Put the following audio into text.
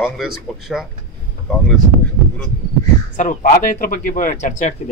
ಕಾಂಗ್ರೆಸ್ ಪಕ್ಷ, ಕಾಂಗ್ರೆಸ್ ಪಕ್ಷದ ವಿರುದ್ಧ. ಸರ್, ಪಾದಯಾತ್ರೆ ಬಗ್ಗೆ ಚರ್ಚೆ ಆಗ್ತಿದೆ.